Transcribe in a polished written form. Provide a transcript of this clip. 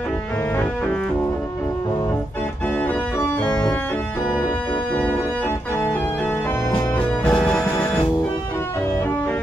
(no speech)